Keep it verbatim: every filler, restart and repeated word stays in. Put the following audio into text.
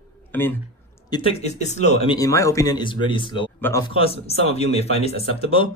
I mean, it takes, it's, it's slow. I mean, in my opinion, it's really slow. But of course, some of you may find this acceptable.